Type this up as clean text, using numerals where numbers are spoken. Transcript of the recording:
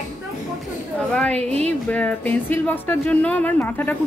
বাবা, এই পেন্সিল বক্সটার জন্য আমার মাথাটা পুরো।